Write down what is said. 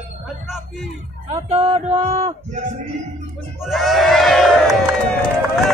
Satu, dua.